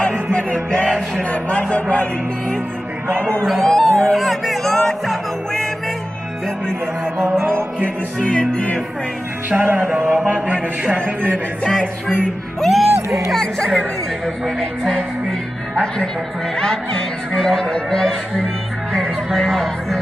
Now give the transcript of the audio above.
With a dash in a Maserati. Been all around the world, I've been all type of women. Tell me to have my own kid to see it different. Shout out to all my niggas trapping, living tax free. These days it's 7 figures when they tax me. I can't complain, I can't get off the back street. Can't explain how I feel.